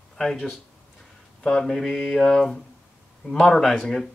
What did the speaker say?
I just thought maybe modernizing it.